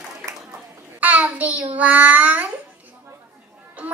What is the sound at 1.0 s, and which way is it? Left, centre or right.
A child's voice, centre.